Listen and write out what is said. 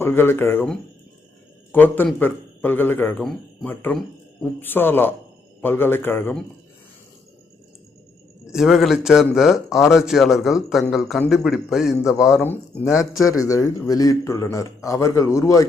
பல்கலைக்கழகம், கோத்தன்பெர்க் பல்கலைக்கழகம் மற்றும் உப்சாலா பல்கலைக்கழகம் இவைகளைச் சேர்ந்த ஆராய்ச்சியாளர்கள் தங்கள் கண்டுபிடிப்பை இந்த வாரம் நேச்சர் இதழில் வெளியிட்டுள்ளனர். அவர்கள் உருவாக்கிய.